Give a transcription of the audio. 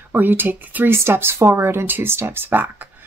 Or you take 3 steps forward and 2 steps back.